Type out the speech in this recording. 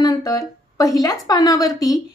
नंतर पहिल्याच पानावरती.